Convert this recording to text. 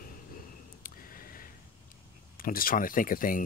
I'm just trying to think of things.